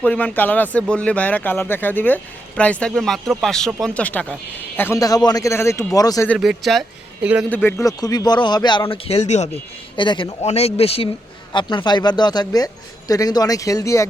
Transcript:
পরিমাণ কালার আছে, বললে ভাইরা কালার দেখা দিবে। প্রাইস থাকবে মাত্র 550 টাকা। এখন দেখাবো, অনেকে দেখা যায় একটু বড় সাইজের বেড চায়, এগুলো কিন্তু বেডগুলো খুবই বড় হবে আর অনেক হেলদি হবে। এই দেখেন অনেক বেশি আপনার ফাইবার দেওয়া থাকবে, তো এটা কিন্তু অনেক হেলদি।